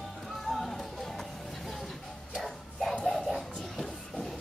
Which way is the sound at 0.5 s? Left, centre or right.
Centre.